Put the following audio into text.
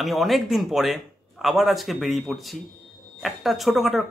আমি অনেক দিন পরে আবার আজকে বেরিয়ে পড়ছি একটা ছোটোখাটো।